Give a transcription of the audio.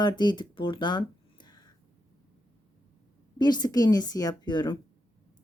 Çıkardıydık buradan. Bir sık iğnesi yapıyorum.